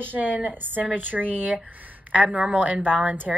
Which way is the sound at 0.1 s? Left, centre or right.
Right.